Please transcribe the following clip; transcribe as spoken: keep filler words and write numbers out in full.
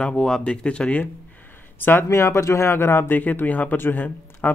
वो आप देखते चलिए। साथ में यहाँ पर जो है अगर आप देखें तो यहाँ पर जो है आप।